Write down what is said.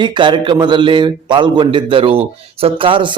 ಈ ಕಾರ್ಯಕ್ರಮದಲ್ಲಿ ಪಾಲ್ಗೊಂಡಿದ್ದರು. ಸತ್ಕಾರ.